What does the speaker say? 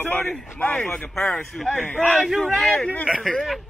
Motherfucking parachute pants. Are you ready? Listen, man.